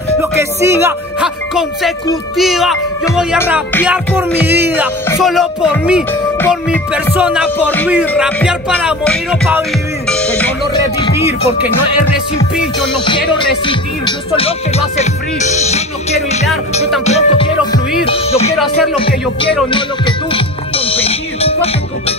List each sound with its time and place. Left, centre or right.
0.2 s speech: centre
10.0 s music: centre
11.0 s music: centre
13.0 s music: centre
15.5 s music: left
17.0 s music: centre
19.7 s speech: centre